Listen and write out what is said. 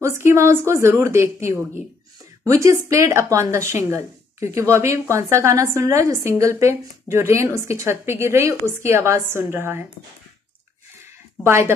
उसकी माँ उसको जरूर देखती होगी। Which is played upon the shingle, क्योंकि वो अभी कौन सा गाना सुन रहा है, जो सिंगल पे जो रेन उसकी छत पे गिर रही है उसकी आवाज सुन रहा है। By the